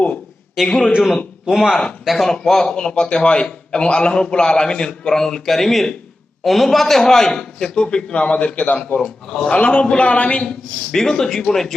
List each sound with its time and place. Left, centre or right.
0.7 s a man's voice: centre
1.5 s speech: centre
2.0 s speech: centre; by 8.8 s left
9.0 s a man's voice: centre